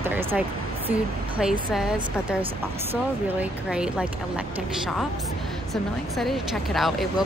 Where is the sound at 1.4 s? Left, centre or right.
Centre.